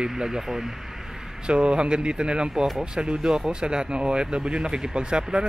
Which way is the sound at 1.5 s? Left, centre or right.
Right.